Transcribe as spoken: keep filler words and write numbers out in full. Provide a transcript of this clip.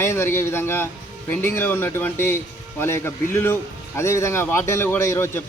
న్యాయం జరిగే విధంగా పెండింగ్లో ఉన్నటువంటి వాళ్ళ యొక్క బిల్లులు, అదేవిధంగా వార్డెన్లు కూడా ఈరోజు చెప్.